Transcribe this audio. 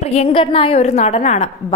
പ്രിയങ്കരനായ ഒരു നടനാണ്.